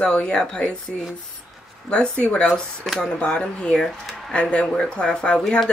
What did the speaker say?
So yeah, Pisces, let's see what else is on the bottom here, and then we'll clarify. We have the